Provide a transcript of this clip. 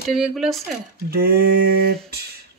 এগুলো আছে? ডেট।